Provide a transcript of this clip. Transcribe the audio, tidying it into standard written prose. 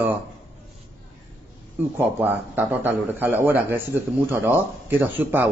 အုၣ်ခီၣ်ပှၤတၢ်တီတၢ်လိၤတခါလၢအဝဲဒၣ်ဂဲၤဆၢထၢၣ်သမူထီၣ်ဒီး က့ၤထီၣ်ဆူပၢ်